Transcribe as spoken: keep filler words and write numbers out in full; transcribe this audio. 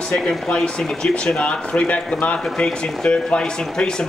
Second placing Egyptian Art, three back the marker pegs in third placing Peace of